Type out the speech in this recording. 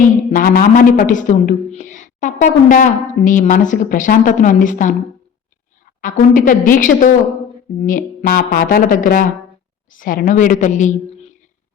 నా నామాన్ని పఠిస్తూ ఉండు. తప్పకుండా నీ మనసుకు ప్రశాంతతను అందిస్తాను. అకుంఠిత దీక్షతో నా పాదాల దగ్గర శరణు వేడు తల్లి.